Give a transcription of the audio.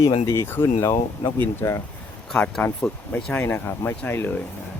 มันดีขึ้นแล้วนักบินจะขาดการฝึกไม่ใช่นะครับ ไม่ใช่เลยนะ